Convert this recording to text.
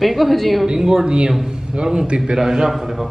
Bem gordinho. Bem gordinho. Agora vamos temperar já pra levar.